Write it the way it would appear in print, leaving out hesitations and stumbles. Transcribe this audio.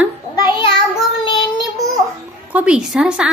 Enggak ya, Agung ini, Bu. Kok bisa rasa?